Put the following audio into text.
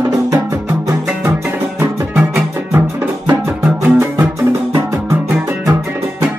(no speech)